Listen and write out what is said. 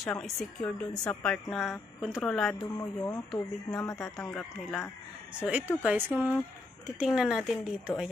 Siyang i-secure doon sa part na kontrolado mo yung tubig na matatanggap nila. So ito guys, kung titingnan natin dito, ayan.